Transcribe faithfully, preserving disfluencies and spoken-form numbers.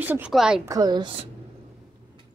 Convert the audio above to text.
Subscribe, cause.